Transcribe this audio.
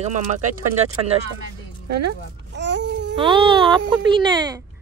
मम्मा का ठंडा ठंडा सा है ना। हाँ आपको पीना है।